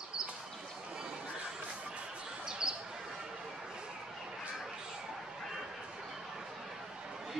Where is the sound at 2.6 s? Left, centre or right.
Centre.